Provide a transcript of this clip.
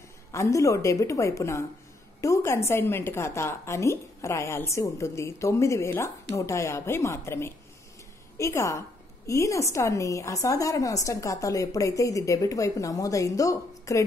అందులో డెబిట్ వైపున to consignment ఖాతా అని రాయాల్సి ఉంటుంది. 9,150 మాత్రమే. ఇక ఈ నష్టాన్ని అసాధారణ నష్టం ఖాతాలో ఎప్పుడైతే ఇది డెబిట్ వైపు నమోదైందో క్రెడిట్.